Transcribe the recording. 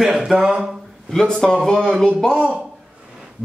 Perdant. Puis là, tu t'en vas à l'autre bord.